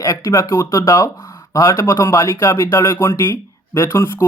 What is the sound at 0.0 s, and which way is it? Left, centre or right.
Speech, left.